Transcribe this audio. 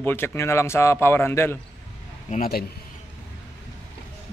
Double check nyo na lang sa power handle. Ano natin?